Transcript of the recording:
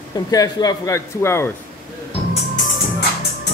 Come cash you out for like 2 hours.